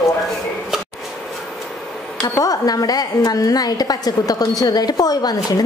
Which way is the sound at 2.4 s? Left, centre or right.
Left.